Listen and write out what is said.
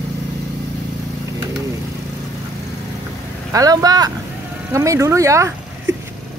Oke. Halo Mbak, ngemi dulu ya.